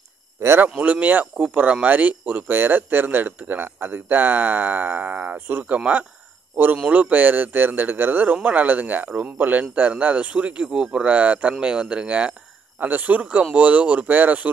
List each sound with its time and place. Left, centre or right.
0.4 s speech: right
0.7 s a man's voice: right